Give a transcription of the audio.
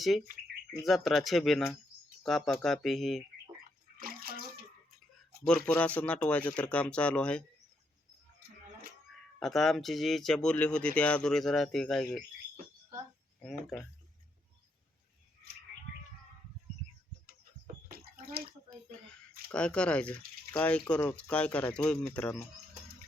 जत्रा छबीना कापा कापी ही भरपूर असं नटवायचं तर काम चालू आहे. आता आमची जी इच्छा बोलली होती ती अधुरीच राहते काय गे. मग काय? करायचं काहीतरी. काय करायचं, काय करू, काय करायचं होय मित्रांनो.